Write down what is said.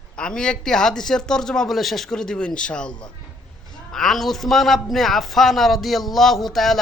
আমি একটি হাদিসের তরজমা বলে শেষ করে দিব ইনশাআল্লাহ। আন উসমান ইবনে আফফান রাদিয়াল্লাহু তাআলা।